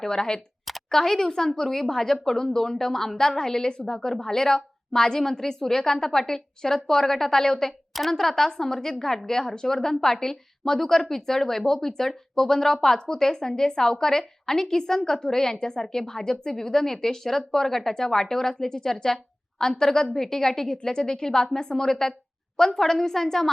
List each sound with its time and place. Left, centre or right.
0.0 s a woman's voice: centre